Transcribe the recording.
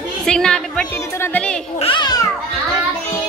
Sing na happy birthday dito na, dali.